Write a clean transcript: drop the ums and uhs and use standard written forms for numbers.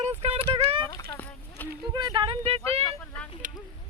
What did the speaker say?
खरंच काढतो का? कुकडे धाडून देशील.